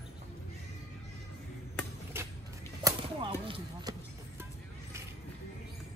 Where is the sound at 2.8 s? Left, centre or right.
Centre.